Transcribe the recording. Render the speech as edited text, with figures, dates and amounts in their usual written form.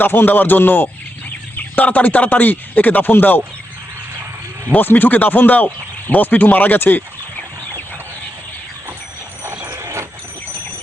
দাফন দেওয়ার জন্য। তাড়াতাড়ি তাড়াতাড়ি একে দাফন দাও, বস মিঠুকে দাফন দাও। বস মিঠু মারা গেছে।